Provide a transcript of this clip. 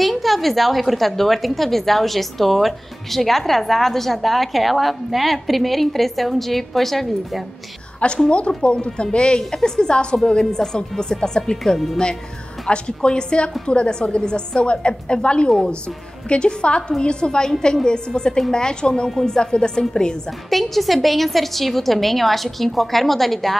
Tenta avisar o recrutador, tenta avisar o gestor, que chegar atrasado já dá aquela, né, primeira impressão de poxa vida. Acho que um outro ponto também é pesquisar sobre a organização que você está se aplicando, né? Acho que conhecer a cultura dessa organização é valioso, porque de fato isso vai entender se você tem match ou não com o desafio dessa empresa. Tente ser bem assertivo também, eu acho que em qualquer modalidade.